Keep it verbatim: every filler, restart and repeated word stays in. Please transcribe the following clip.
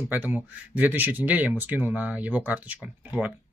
Поэтому две тысячи тенге я ему скинул на его карточку. Вот.